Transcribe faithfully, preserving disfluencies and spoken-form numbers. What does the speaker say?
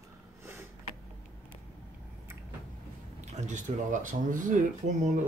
And just do it like that. So one more little.